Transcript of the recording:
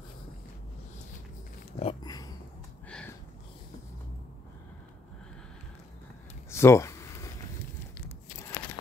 Ja. So.